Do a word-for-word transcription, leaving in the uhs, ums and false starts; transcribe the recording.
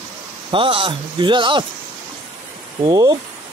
Ha güzel at. Hop.